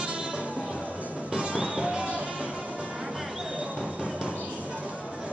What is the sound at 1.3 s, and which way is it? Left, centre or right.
Music, right.